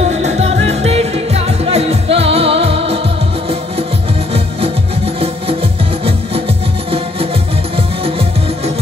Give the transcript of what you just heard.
সুন্দর দিন কাটাইতাম।